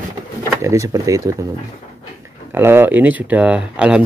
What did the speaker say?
Jadi seperti itu teman. Kalau ini sudah alhamdulillah.